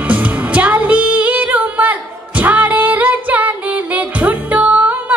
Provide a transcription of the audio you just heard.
जाली रुमाल छाडेर जानेले झुटो।